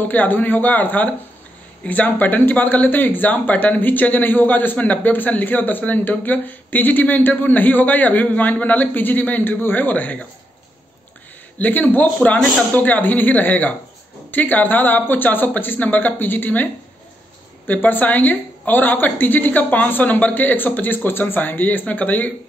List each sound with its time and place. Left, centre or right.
0.0 s speech: left
11.5 s speech: left
17.6 s speech: left